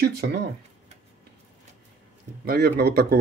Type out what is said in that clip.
Но, наверное, вот такой.